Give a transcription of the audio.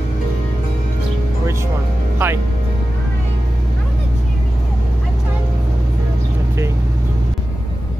Which one? Hi. Hi. I want the cherry. I'm trying. Okay.